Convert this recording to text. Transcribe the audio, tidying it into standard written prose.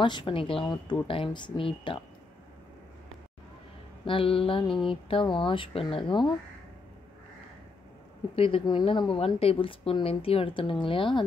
Wash பண்ணிக்கலாம் ஒரு 2 times நீட்டாக. நல்லா நீட்டாக வாஷ் பண்ணதும் இப்போ இதுக்கு முன்ன நம்ம 1 டேபிள் ஸ்பூன் மெந்தியம் எடுத்துனோங்க இல்லையா?